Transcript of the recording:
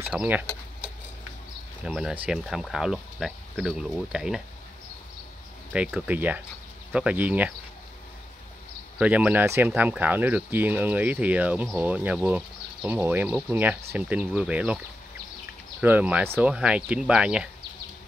Sống nha. Rồi mình xem tham khảo luôn. Đây, cái đường lũ chảy nè. Cây cực kỳ già, rất là duyên nha. Rồi nhà mình xem tham khảo, nếu được duyên ưng ý thì ủng hộ nhà vườn, ủng hộ em Út luôn nha, xem tin vui vẻ luôn. Rồi mã số 293 nha.